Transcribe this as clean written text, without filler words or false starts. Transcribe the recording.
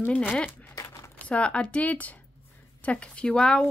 Minute. So I did take a few out.